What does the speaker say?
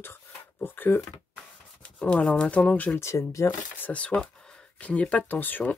Pour que, voilà, en attendant que je le tienne bien, ça soit qu'il n'y ait pas de tension.